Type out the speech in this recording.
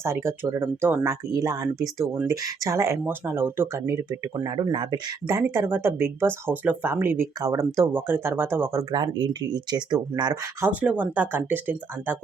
సారిగా చూడడంతో నాకు ఇలా అనిపిస్తూ ఉంది. చాలా ఎమోషనల్ అవుతూ కన్నీరు పెట్టుకున్నాడు నబీల్. దాని తర్వాత బిగ్ బాస్ హౌస్లో ఫ్యామిలీ వీక్ కావడంతో ఒకరి తర్వాత ఒకరు గ్రాండ్ ఎంట్రీ ఇచ్చేస్తూ ఉన్నారు. హౌస్లో అంతా కంటెస్టెంట్స్ అంతా.